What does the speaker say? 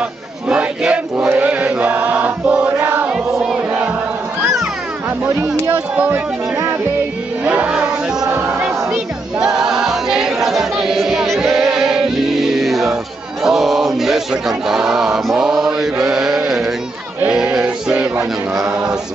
No hay quien pueda por ahora. Amoriños collín na beiriña Da terra das Miras, onde se canta moi ben e se bañan as.